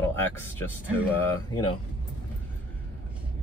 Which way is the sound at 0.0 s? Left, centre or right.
Centre.